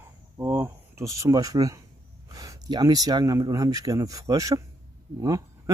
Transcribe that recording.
Oh, das ist zum Beispiel, die Amis jagen damit unheimlich gerne Frösche. Ja.